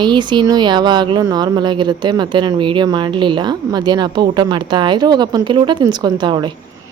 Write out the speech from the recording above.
ಈ ಸೀನು ಯಾವಾಗಲೂ ನಾರ್ಮಲಾಗಿರುತ್ತೆ. ಮತ್ತು ನಾನು ವೀಡಿಯೋ ಮಾಡಲಿಲ್ಲ. ಮಧ್ಯಾಹ್ನ ಅಪ್ಪ ಊಟ ಮಾಡ್ತಾಯಿದ್ರು, ಹೋಗಿ ಅಪ್ಪನ ಕೈಲಿ ಊಟ ತಿನ್ಸ್ಕೊತಾ ಅವಳೆ.